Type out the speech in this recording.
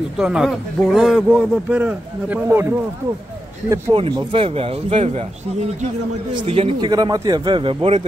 Το ένα άτομο. Μπορώ εγώ εδώ πέρα να πάω να βρω αυτό; Επώνυμο, βέβαια, βέβαια. Στη Γενική Γραμματεία. Στη Γενική Γραμματεία, βέβαια. Μπορείτε.